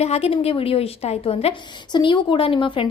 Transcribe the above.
ಹಾಗೆ ನಿಮಗೆ ವಿಡಿಯೋ ಇಷ್ಟ ಆಯಿತು ಅಂದರೆ, ಸೊ ನೀವು ಕೂಡ ನಿಮ್ಮ ಫ್ರೆಂಡ್ಸ್.